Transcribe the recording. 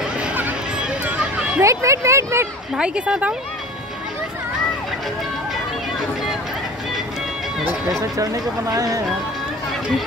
Wait wait wait wait, भाई के साथ आओ। अरे कैसे चढ़ने को बनाए हैं यार।